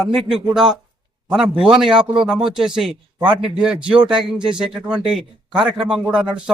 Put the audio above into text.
అన్నింటినీ కూడా మనం భువన్ యాప్లో నమోదు చేసి వాటిని జియో ట్యాగింగ్ చేసేటటువంటి కార్యక్రమం కూడా నడుస్తూ.